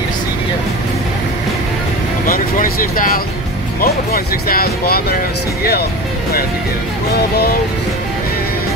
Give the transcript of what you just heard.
A CDL. I'm under 26,000. I'm over 26,000, but I better have a CDL. I have to get 12 O's.